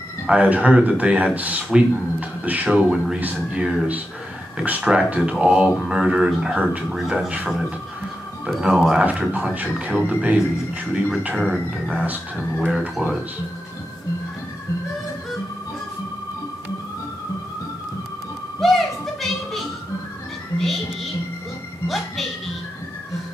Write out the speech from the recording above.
I had heard that they had sweetened the show in recent years, extracted all murder and hurt and revenge from it. But no, after Punch had killed the baby, Judy returned and asked him where it was. Where's the baby? The baby? What baby?